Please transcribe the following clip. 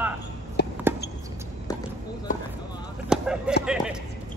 高水平啊嘛。